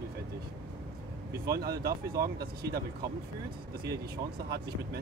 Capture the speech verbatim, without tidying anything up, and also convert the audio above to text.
Vielfältig. Wir wollen alle dafür sorgen, dass sich jeder willkommen fühlt, dass jeder die Chance hat, sich mit Menschen